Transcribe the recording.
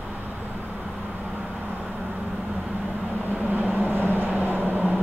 (no speech)